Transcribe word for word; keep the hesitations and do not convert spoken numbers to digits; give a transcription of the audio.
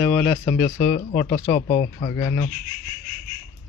അതേപോലെ S M P S auto സ്റ്റോപ്പാവും. അത് കാരണം.